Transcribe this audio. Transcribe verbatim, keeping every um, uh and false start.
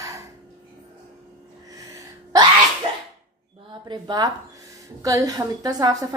बाप रे बाप, कल हम इतना साफ सफाई।